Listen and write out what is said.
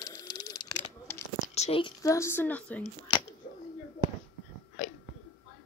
Take that as a nothing. Wait.